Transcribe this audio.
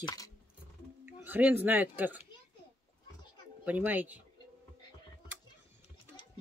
Хрен знает как. Понимаете?